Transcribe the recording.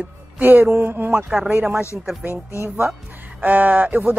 ter uma carreira mais interventiva. Eu vou